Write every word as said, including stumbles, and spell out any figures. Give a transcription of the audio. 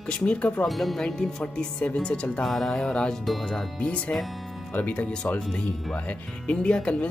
कश्मीर का problem nineteen forty seven से चलता आ रहा है और आज दो हज़ार बीस है और अभी तक ये सॉल्व नहीं हुआ है। India convince.